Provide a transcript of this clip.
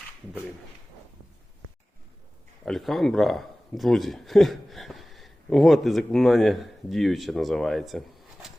Блін. Альхамбра, друзі. От і заклинання діюче називається.